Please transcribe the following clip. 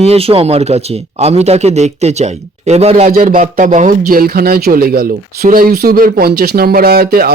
নিয়ে এসো আমার কাছে, আমি তাকে দেখতে চাই। এবার রাজার বার্তাবাহক জেলখানায় চলে গেল। সূরা ইউসুফের 50 নম্বর আয়াতে।